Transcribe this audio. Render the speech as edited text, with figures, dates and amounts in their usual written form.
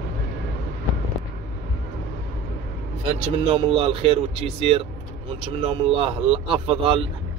فنتمناو من الله الخير والتيسير، ونتمناو من الله الأفضل.